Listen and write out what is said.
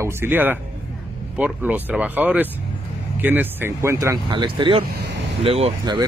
Auxiliada por los trabajadores quienes se encuentran al exterior luego de haber.